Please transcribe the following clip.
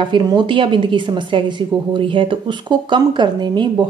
फिर मोतियाबिंद की समस्या किसी को हो रही है तो उसको कम करने में।